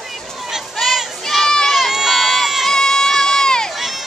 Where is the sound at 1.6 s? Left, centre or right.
Centre.